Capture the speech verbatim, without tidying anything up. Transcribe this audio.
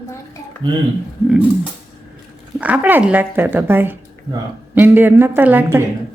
હમ. હમ. આપણા જ લાગતા હતા ભાઈ. હા. ઇન્ડિયન નતા લાગતા. ઇન્ડિયન.